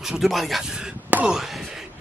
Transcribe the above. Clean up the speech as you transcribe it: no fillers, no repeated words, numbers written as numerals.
Chaud deux bras, les gars. Oh.